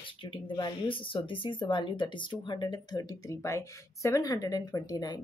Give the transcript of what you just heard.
Substituting the values. So this is the value, that is 233 by 729.